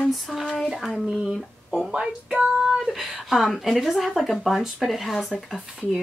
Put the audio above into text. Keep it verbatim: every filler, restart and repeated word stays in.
Inside, I mean, oh my god. Um, and it doesn't have like a bunch, but it has like a few.